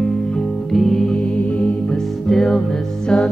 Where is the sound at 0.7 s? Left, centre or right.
Centre.